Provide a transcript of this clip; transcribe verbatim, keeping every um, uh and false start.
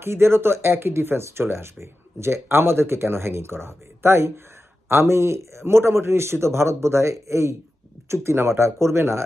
বাকিদেরও তো একই ডিফেন্স চলে আসবে যে আমাদেরকে কেন হ্যাঙ্গিং করা হবে। তাই আমি মোটামুটি নিশ্চিত ভারত বোধহয় এই চুক্তিনামাটা করবে না।